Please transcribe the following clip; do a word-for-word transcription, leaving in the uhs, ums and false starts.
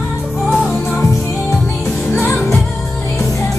Volna kérni, nem őrizhetem.